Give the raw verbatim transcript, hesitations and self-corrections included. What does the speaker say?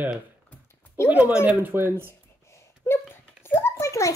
Have. But we don't mind having twins. Nope. You look like my